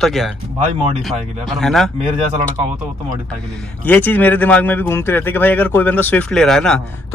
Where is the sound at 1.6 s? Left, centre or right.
Centre.